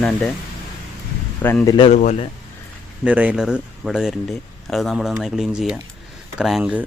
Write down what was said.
എൻ്റെ ഫ്രണ്ടിൽ അതുപോലെ ഡിറൈലർ ഇവിടെ വരുന്നുണ്ട്. അത് നമ്മൾ നന്നായി ക്ലീൻ ചെയ്യുക. ക്രാങ്ക്.